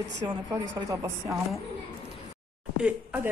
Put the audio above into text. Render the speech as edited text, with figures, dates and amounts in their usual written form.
Però di solito abbassiamo. E adesso.